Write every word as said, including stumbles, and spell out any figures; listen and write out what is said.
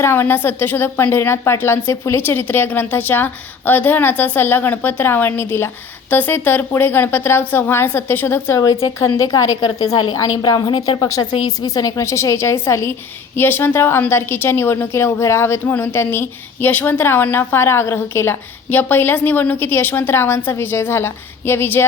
रावांना सत्यशोधक पंढरीनाथ पाटलांचे फुले चरित्र या ग्रंथाच्या अध्ययनाचा सल्ला गणपतरावांनी दिला. तसे तर पुढे गणपतराव चव्हाण सत्यशोधक चळवळीचे खंदे कार्यकर्ते झाले आणि ब्राह्मणेतर पक्षाचे इसवी सन एकोणीसशे शेहेचाळीस साली यशवंतराव आमदारकीच्या निवडणुकीला उभे राहावेत म्हणून त्यांनी यशवंतरावांना फार आग्रह केला. या पहिल्याच निवडणुकीत यशवंतरावांचा विजय झाला. या विजया.